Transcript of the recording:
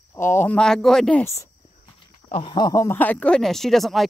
Oh my goodness. Oh my goodness. She doesn't like